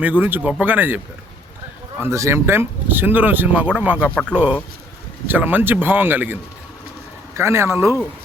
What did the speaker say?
మీ గురించి గొప్పగానే చెప్పారు. On the same time Sindhooram cinema కూడా మాకు అప్పట్లో చాలా మంచి భావం కలిగింది. కానీ అనలు.